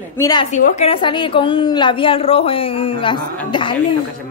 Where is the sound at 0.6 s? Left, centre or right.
Left.